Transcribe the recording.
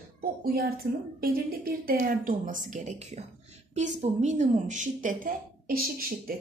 Bu uyartının belirli bir değerde olması gerekiyor. Biz bu minimum şiddete eşik şiddet.